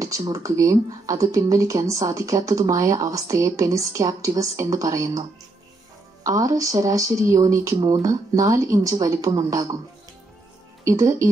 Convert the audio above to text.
പിടിച്ചുമുറുക്കുകയും അത് പിൻവലിക്കാൻ സാധിക്കാത്തതുമായ അവസ്ഥയെ പെനിസ് ക്യാപ്റ്റിവസ് എന്ന് പറയുന്നു. 6. ശരാശരി യോനിക്ക് 3-4 ഇഞ്ച് വലിപ്പമുണ്ടാകും. ഇത്.